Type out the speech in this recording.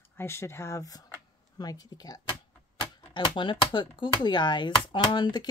I should have my kitty cat. I want to put googly eyes on the